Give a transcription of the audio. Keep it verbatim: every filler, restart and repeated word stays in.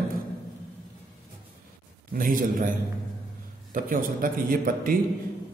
नहीं चल रहा है, तब क्या हो सकता है कि ये पट्टी।